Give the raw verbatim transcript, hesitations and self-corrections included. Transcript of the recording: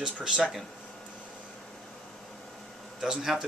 Per second. Doesn't have to